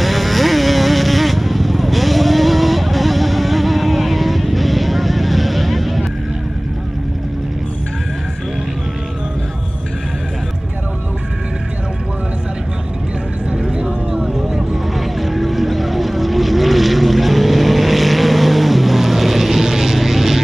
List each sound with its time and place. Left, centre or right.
0.0 s vehicle: centre
13.5 s vehicle: right
15.2 s vehicle: centre